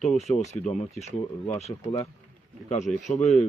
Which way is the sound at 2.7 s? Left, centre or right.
Left.